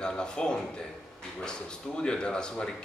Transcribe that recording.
Dalla fonte di questo studio e dalla sua ricchezza.